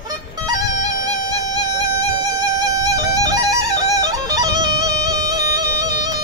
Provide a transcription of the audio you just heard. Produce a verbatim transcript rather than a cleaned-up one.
(no speech)